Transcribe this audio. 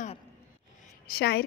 शायर।